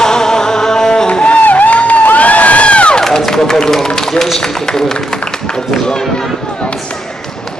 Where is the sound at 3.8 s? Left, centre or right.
Left.